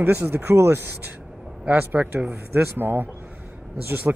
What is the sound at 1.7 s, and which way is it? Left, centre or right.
Speech, right.